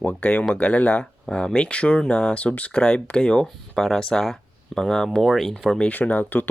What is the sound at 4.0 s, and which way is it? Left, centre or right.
Speech, centre.